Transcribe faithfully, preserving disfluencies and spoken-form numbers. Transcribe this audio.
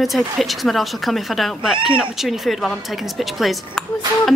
Gonna take a picture because my daughter will kill me if I don't, but can you not be chewing your food while I'm taking this picture, please? And